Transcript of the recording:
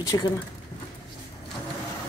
पीछे करना।